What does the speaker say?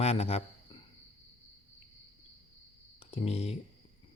ม่านนะครับ จะมี